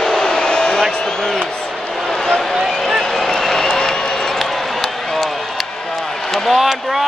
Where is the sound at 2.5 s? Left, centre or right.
Centre.